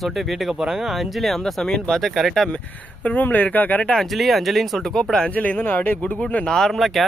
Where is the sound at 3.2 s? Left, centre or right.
Left.